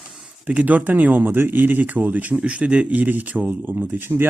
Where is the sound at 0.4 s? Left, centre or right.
Right.